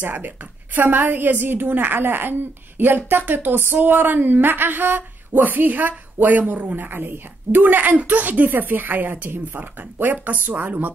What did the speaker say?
السابقة، فما يزيدون على أن يلتقطوا صورا معها وفيها ويمرون عليها دون أن تحدث في حياتهم فرقا. ويبقى السؤال.